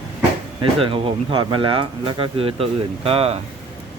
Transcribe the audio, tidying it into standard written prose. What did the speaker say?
ในส่วนของผมถอดมาแล้ว แล้วก็คือตัวอื่นก็